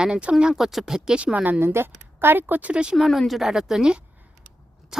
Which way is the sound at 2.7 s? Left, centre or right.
Right.